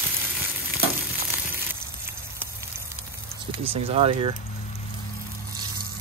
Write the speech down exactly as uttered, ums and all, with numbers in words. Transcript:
Let's get these things out of here.